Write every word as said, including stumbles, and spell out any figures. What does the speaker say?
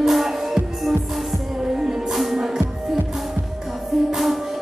Lose myself staring into my coffee cup, coffee cup.